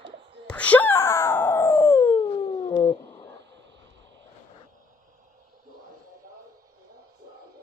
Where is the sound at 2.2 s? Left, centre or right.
Left.